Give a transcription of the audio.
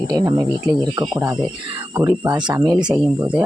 நம்ம வீட்டில் இருக்கக்கூடாது. குறிப்பாக சமையல் செய்யும்போது.